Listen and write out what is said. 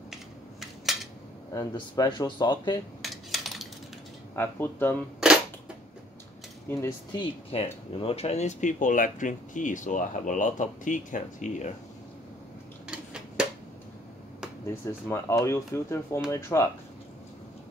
And the special socket, I put them in this tea can. You know, Chinese people like drink tea, so I have a lot of tea cans here. This is my oil filter for my truck.